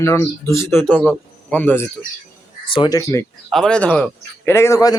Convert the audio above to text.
দূষিত হইতো, বন্ধ হয়ে যেত। So technique. আবার এই দেখো, এটা কিন্তু কয়দিন।